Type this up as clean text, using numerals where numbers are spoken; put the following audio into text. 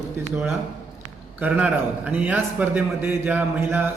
सोहळा करणार आहोत. आणि या स्पर्धेमध्ये ज्या महिला